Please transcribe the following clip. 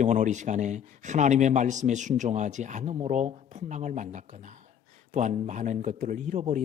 오늘 이 시간에 하나님의 말씀에 순종하지 않음으로 풍랑을 만났거나 또한 많은 것들을 잃어버린.